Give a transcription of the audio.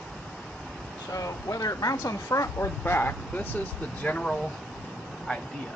So whether it mounts on the front or the back, this is the general idea.